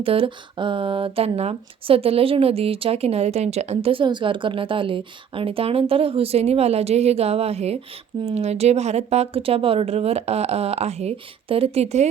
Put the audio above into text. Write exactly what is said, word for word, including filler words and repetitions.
तर त्यांना सतलज नदीच्या किनारे त्यांचे अंत्यसंस्कार करण्यात आले. आणि त्यानंतर हुसेनीवाला जे हे गाव आहे, जे भारत पाकच्या बॉर्डरवर आहे, तर तिथे.